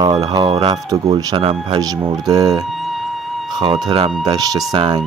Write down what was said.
سال‌ها رفت و گلشنم پژمرده، خاطرم دشت سنگ.